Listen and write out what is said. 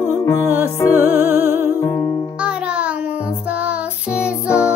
Olmasın. Aramızda söz.